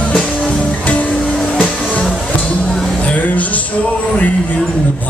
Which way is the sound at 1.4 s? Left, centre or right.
Centre.